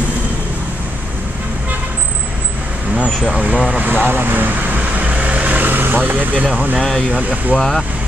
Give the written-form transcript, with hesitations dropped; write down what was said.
ما شاء الله رب العالمين. طيب إلى هنا أيها الإخوة.